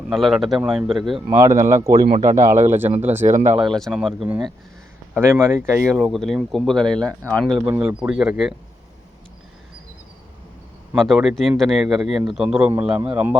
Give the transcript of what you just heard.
நல்ல ரட்டத்தை அமைப்பு இருக்குது. மாடு நல்லா கோழி மொட்டாட்டம் அழகு லட்சணத்தில் சிறந்த அழகு லட்சணமாக இருக்குமுங்க. அதே மாதிரி கைகள் நோக்கத்துலேயும் கொம்பு தலையில் ஆண்கள் பெண்கள் பிடிக்கிறதுக்கு மற்றபடி தீன் தண்ணி இருக்கிறதுக்கு எந்த தொந்தரவும் இல்லாமல் ரொம்ப.